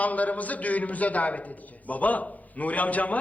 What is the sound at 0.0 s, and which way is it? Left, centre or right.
A man's voice, left.